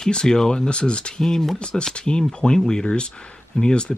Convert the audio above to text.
Kisio, and this is team, what is this? Team Point Leaders, and he is the